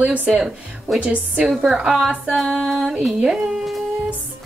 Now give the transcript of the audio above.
Which is super awesome. Yes.